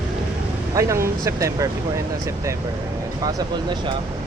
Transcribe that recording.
Ay, ng September, before end ng September. Ayan, passable na siya.